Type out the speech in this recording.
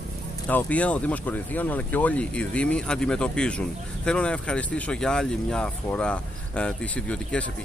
τα οποία ο Δήμος Κορινθίων αλλά και όλοι οι Δήμοι αντιμετωπίζουν. Θέλω να ευχαριστήσω για άλλη μια φορά τις ιδιωτικές επιχειρήσεις.